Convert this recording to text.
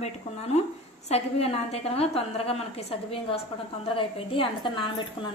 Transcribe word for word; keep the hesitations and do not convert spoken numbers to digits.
పెట్టుకున్నాను. సగ్గుబియ్యం నానితే కనుక తొందరగా మనకి సగ్గుబియ్యం కాసుకోవడం తొందరగా అయిపోయింది, అందుకని నానబెట్టుకున్నాను.